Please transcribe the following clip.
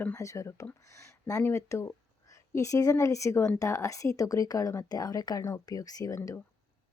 ಬ್ರಹ್ಮಸ್ವರೂಪಂ. ನಾನಿವತ್ತು ಈ ಸೀಸನಲ್ಲಿ ಸಿಗುವಂಥ ಹಸಿ ತೊಗರಿಕಾಳು ಮತ್ತು ಅವರೆಕಾಳನ್ನ ಉಪಯೋಗಿಸಿ ಒಂದು.